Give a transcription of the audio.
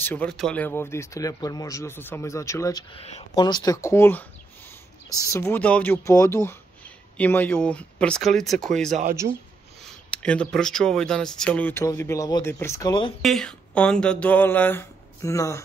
U vrtu, ali evo ovdje isto lijepo jer možeš doslovno samo izaći leći. Ono što je cool, svuda ovdje u podu imaju prskalice koje izađu i onda pršću ovo i danas cijelo jutro ovdje bila voda i prskalo je. I onda dole na